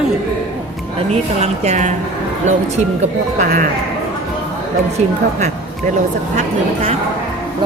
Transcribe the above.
ตอนนี้กำลังจะ ลองชิมกระเพาะปลา ลองชิมข้าวผัดเดี๋ยวรอสักพักหนึ่งนะคะ